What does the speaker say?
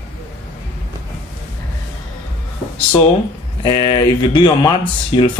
So if you do your maths, you'll